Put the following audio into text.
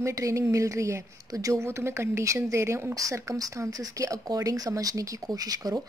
तुम्हें ट्रेनिंग मिल रही है तो जो वो तुम्हें कंडीशंस दे रहे हैं उन सर्कमस्टांसेस के अकॉर्डिंग समझने की कोशिश करो।